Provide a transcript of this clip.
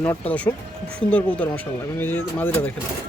নটটা দর্শক খুব সুন্দর কবুতর মাশাআল্লাহ। এবং এই যে মাদিটা দেখেন।